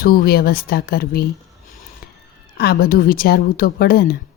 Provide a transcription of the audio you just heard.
શું વ્યવસ્થા કરવી, આ બધું વિચારવું તો પડે ને.